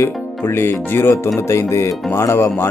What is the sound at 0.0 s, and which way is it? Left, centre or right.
Speech, left.